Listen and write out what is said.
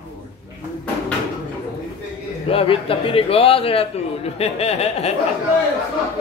Sua vida tá perigosa, Getúlio.